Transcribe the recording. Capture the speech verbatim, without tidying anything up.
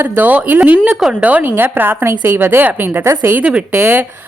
இல்லை நின்று கொண்டோ நீங்க பிரார்த்தனை செய்வது அப்படின்றத செய்துவிட்டு.